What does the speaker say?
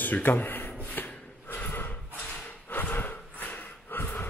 樹根。